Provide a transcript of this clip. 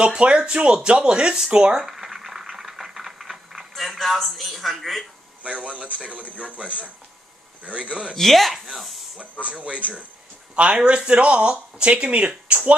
So player 2 will double his score. 10,800. Player 1, let's take a look at your question. Very good. Yes! Now, what was your wager? I risked it all, taking me to